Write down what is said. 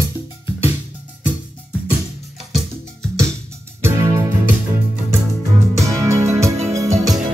(no speech)